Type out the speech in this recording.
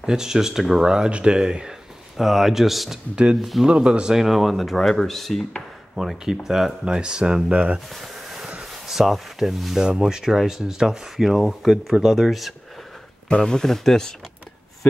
It's just a garage day. I just did a little bit of Zaino on the driver's seat. Want to keep that nice and soft and moisturized and stuff, you know, good for leathers. But I'm looking at this.